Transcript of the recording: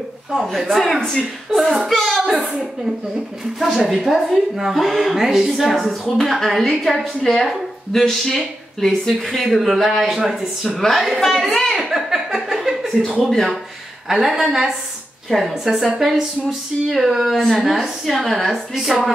Non, mais là. C'est le petit suspense. Putain, j'avais pas vu. Non, mais magique. Ça, c'est trop bien. Un lait capillaire de chez Les Secrets de Lola. J'en étais sûre. Il fallait. C'est trop bien. À l'ananas. Canon. Ça s'appelle smoothie ananas. Smoothie ananas. Lait capillaire.